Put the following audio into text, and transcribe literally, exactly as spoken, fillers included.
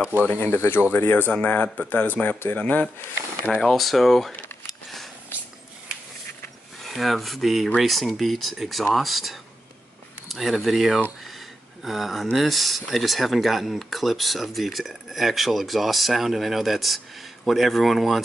Uploading individual videos on that, but that is my update on that. And I also have the Racing Beat exhaust. I had a video uh, on this. I just haven't gotten clips of the ex actual exhaust sound, and I know that's what everyone wants.